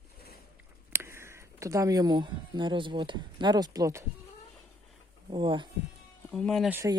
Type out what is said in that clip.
То дам йому на розвод, на розплод. О. У мене ще є.